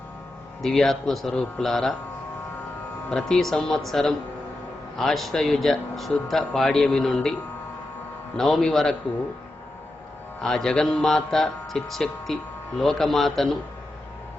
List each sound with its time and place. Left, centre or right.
0.6 s speech: centre
3.1 s speech: centre
8.4 s speech: centre
10.4 s speech: centre